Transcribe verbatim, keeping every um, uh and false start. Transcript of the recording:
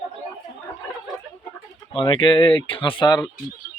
অনেকে এই খাঁচার।